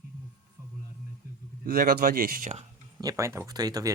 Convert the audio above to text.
0,20. Nie pamiętam, w której to wieży.